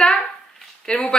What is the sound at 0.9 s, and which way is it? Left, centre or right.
Speech, centre.